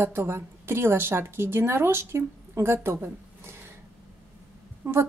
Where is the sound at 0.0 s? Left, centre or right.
Right.